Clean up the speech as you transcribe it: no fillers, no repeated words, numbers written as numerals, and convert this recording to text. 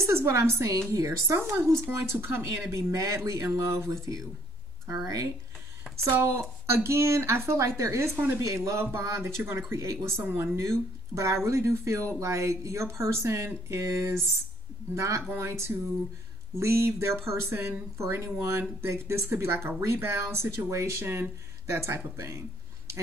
This is what I'm seeing here. Someone who's going to come in and be madly in love with you. All right. So again, I feel like there is going to be a love bond that you're going to create with someone new, but I really do feel like your person is not going to leave their person for anyone. This could be like a rebound situation, that type of thing.